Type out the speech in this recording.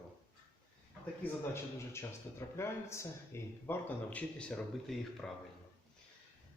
Такі задачі дуже часто трапляються, і варто навчитися робити їх правильно.